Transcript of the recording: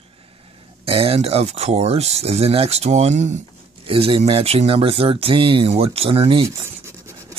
And, of course, the next one is a matching number 13. What's underneath?